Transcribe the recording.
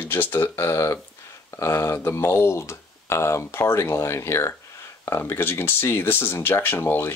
Just the mold parting line here, because you can see this is injection molded.